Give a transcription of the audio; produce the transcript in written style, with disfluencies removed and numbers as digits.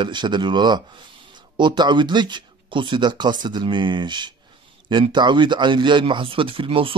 Şeddeli. O ta'vidlik kuside kastedilmiş. Yani ta'vid anil ya'il mahzufeti fil mevsul.